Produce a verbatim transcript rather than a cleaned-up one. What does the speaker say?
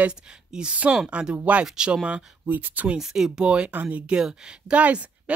His son and the wife Chioma with twins, a boy and a girl. Guys,